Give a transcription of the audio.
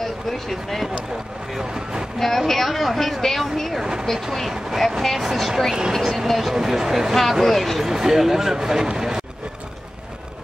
Those bushes now. No, he's down here between, past the stream. He's in those high bush. Yeah, that's.